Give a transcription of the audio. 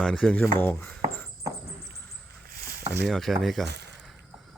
มาณครึ่งชั่วโมง อันนี้เอาแค่นี้ก่อน